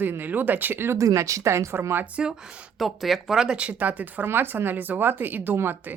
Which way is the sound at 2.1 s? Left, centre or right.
Centre.